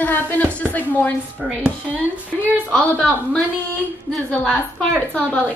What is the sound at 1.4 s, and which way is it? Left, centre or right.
Speech, centre.